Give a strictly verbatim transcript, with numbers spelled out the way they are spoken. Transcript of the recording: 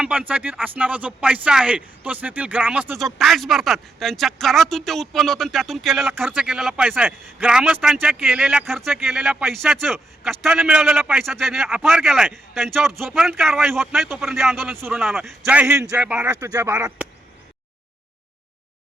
ग्रामपंचायतीत असणारा जो पैसा आहे तो तेथील ग्रामस्थ जो टॅक्स भरतात त्यांच्या करातून ते उत्पन्न होतं आणि त्यातून केलेला खर्च केलेला पैसा आहे. ग्रामस्थांच्या केलेल्या खर्च केलेल्या पैशाचं, कष्टाने मिळवलेल्या पैशाचा ज्यांनी अपहार केलाय त्यांच्यावर जोपर्यंत कारवाई होत नाही तोपर्यंत हे आंदोलन सुरू राहणार. जय हिंद, जय महाराष्ट्र, जय भारत.